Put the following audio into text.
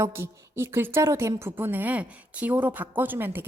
여기 이 글자로 된 부분을 기호로 바꿔주면 되겠죠.